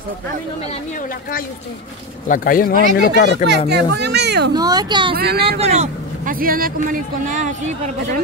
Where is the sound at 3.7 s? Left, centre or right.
Right.